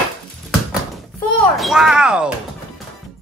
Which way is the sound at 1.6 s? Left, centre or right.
Centre.